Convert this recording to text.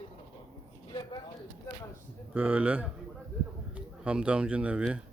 Böyle Hamdi amcanın evi.